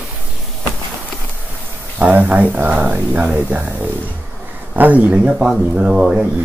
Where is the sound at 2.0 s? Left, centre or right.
Centre.